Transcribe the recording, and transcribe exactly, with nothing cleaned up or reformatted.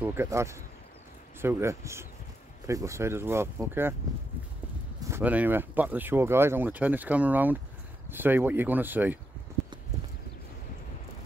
We'll get that through to people said as well, okay? But anyway, back to the show, guys. I'm going to turn this camera around, see what you're going to see.